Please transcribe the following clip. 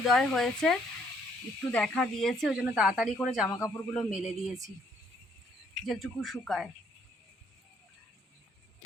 উদয় হয়েছে, একটু দেখা দিয়েছে, ওই জন্য তাড়াতাড়ি করে জামা কাপড়গুলো মেলে দিয়েছি যেটুকু শুকায়।